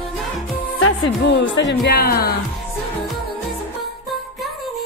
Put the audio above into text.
Ça, c'est beau, ça j'aime bien.